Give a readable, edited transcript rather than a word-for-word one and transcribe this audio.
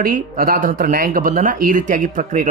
ಅದಾದ ನಂತರ ನ್ಯಾಯಾಂಗ ಬಂಧನ, ಈ ರೀತಿಯಾಗಿ ಪ್ರಕ್ರಿಯೆಗಳು.